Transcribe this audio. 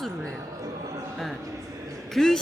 해요. 네. 그.